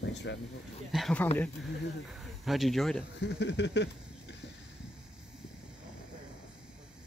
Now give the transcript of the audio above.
Thanks for having me. No problem, dude. Glad you enjoyed it.